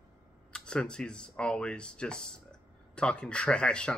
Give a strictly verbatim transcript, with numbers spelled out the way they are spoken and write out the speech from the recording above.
Since he's always just talking trash on.